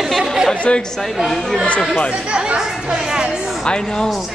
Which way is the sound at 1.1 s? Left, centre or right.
Centre.